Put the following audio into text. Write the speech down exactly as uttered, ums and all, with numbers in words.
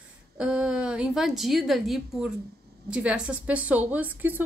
uh, invadida ali por diversas pessoas que são